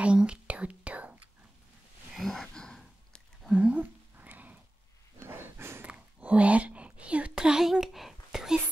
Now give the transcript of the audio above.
To do? Hmm? Were you trying to